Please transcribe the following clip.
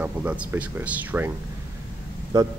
That's basically a string. That